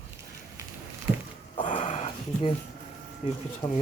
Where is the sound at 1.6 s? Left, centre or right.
Left.